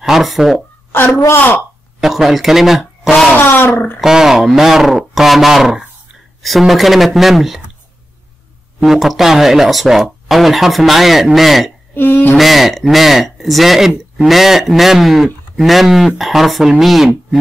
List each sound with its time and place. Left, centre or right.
0.0 s speech: centre
1.1 s a woman's voice: left
2.0 s speech: centre
3.3 s speech: left
4.0 s speech: centre
8.7 s speech: centre
11.9 s speech: left
12.4 s speech: centre